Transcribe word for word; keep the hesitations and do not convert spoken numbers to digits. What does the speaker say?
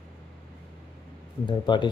The partition.